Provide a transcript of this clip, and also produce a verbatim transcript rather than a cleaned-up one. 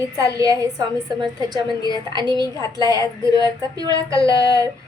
मी चालली आहे स्वामी समर्थाच्या मंदिरात आणि मी घातला आहे आज गुरुवारचा पिवळा कलर.